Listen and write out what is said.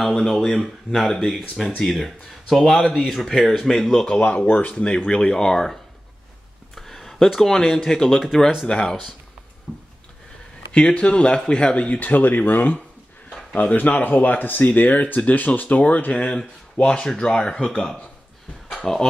Linoleum, not a big expense either. So a lot of these repairs may look a lot worse than they really are. Let's go on in and take a look at the rest of the house. Here to the left, we have a utility room. There's not a whole lot to see there. It's additional storage and washer dryer hookup.